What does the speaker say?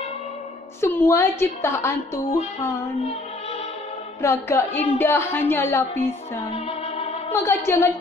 Semua ciptaan Tuhan. Raga indah hanya lapisan, maka jangan.